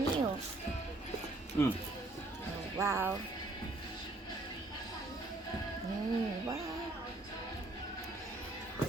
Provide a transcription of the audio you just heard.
New. อืม ว้าว นี่ว้าว.